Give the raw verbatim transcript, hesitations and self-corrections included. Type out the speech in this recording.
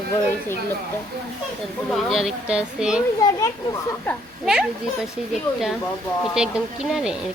বড় হয়েছে এই গোলাপটা। তারপরে ওই যে আরেকটা আছে, যে পাশে যে একটা, এটা একদম কিনারে।